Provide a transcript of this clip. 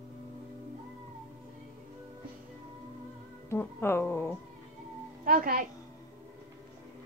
Uh-oh. Okay.